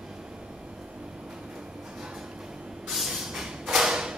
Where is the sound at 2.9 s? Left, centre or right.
Centre.